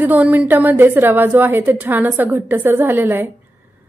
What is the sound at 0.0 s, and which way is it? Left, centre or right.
A woman's voice, right.